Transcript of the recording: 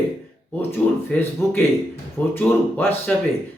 প্রচুর ফেসবুকে, প্রচুর হোয়াটসঅ্যাপে।